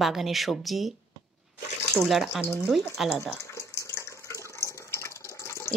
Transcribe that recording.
বাগানের সবজি তোলার আনন্দই আলাদা।